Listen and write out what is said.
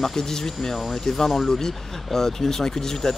Marqué 18, mais on était 20 dans le lobby. Puis même si on n'est que 18 à